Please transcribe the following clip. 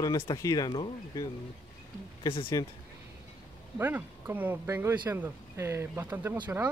En esta gira, ¿no? ¿Qué se siente? Bueno, como vengo diciendo, bastante emocionado.